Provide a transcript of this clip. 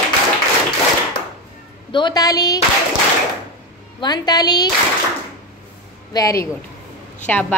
दो ताली, वन ताली। वेरी गुड, शाबाश।